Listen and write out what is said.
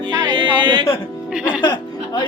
เศร้าเลยเขา